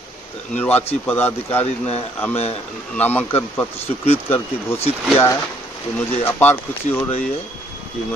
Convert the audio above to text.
निर्वाची पदाधिकारी ने हमें नामांकन पत्र स्वीकृत करके घोषित किया है, तो मुझे अपार खुशी हो रही है कि।